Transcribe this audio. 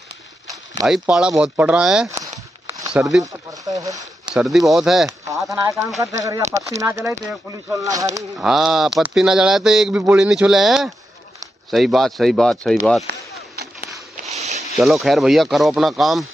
भाई पाला बहुत पड़ रहा है, सर्दी बहुत है। हाथ ना काम करते, अगर या पत्ती ना जलाई तो एक पुलिस छोड़ना भारी। हाँ पत्ती ना जलाए तो एक भी पुली नहीं छुले हैं। सही बात, सही बात, सही बात। चलो खैर भैया करो अपना काम।